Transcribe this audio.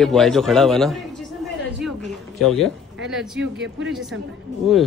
ये बॉय जो खड़ा हुआ ना, जिस्म पे एलर्जी हो गई। क्या हो गया? एलर्जी हो गई है पूरे जिस्म पे।